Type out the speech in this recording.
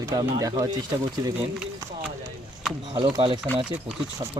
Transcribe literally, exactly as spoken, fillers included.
আমি দেখাবার চেষ্টা করছি, দেখুন খুব ভালো কালেকশন আছে, প্রচুর ছটফট।